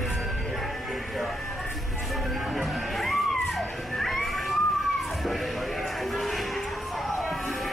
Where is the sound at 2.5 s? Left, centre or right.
Centre.